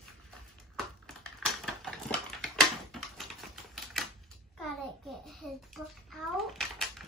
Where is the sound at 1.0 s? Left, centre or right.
Centre.